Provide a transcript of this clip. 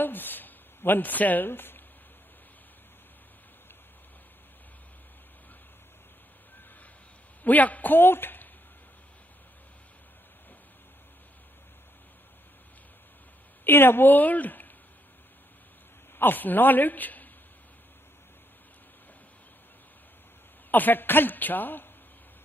Oneself, we are caught in a world of knowledge, of a culture.